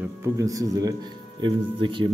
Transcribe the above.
Bugün sizlere evinizdeki